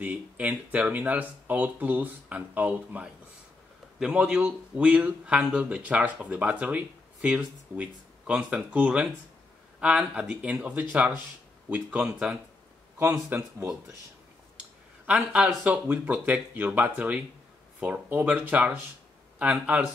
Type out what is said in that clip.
The end terminals out plus and out minus. The module will handle the charge of the battery first with constant current and at the end of the charge with constant voltage. And also will protect your battery for overcharge and also